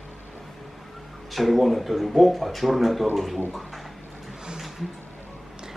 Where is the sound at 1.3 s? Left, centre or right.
Centre.